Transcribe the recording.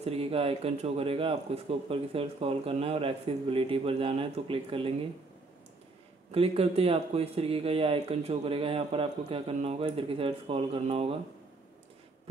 तरीके का icon show करेगा। आपको इसको ऊपर की साइड स्क्रॉल करना है और एक्सेसिबिलिटी पर जाना है, तो क्लिक कर लेंगे। क्लिक करते ही आपको इस तरीके का ये आइकन शो करेगा। यहाँ पर आपको क्या करना होगा, इधर की साइड स्क्रॉल करना होगा।